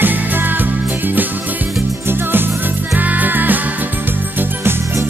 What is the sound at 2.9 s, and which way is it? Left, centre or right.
Music, right.